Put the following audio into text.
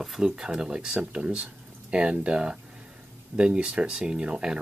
Flu kind of like symptoms, and then you start seeing, you know,